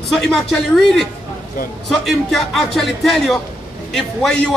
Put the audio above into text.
So him actually read it. So him can actually tell you if what you